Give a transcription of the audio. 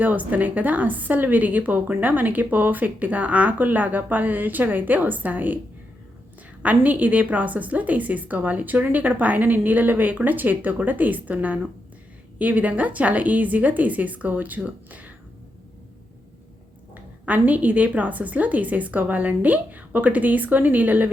వస్తున్నాయి కదా, అస్సలు విరిగిపోకుండా మనకి పర్ఫెక్ట్గా ఆకుల్లాగా పల్చగా అయితే వస్తాయి. అన్నీ ఇదే ప్రాసెస్లో తీసేసుకోవాలి. చూడండి, ఇక్కడ పైన నేను నీళ్ళలో వేయకుండా చేత్తో కూడా తీస్తున్నాను. ఈ విధంగా చాలా ఈజీగా తీసేసుకోవచ్చు. అన్నీ ఇదే ప్రాసెస్లో తీసేసుకోవాలండి. ఒకటి తీసుకొని నీళ్ళలో.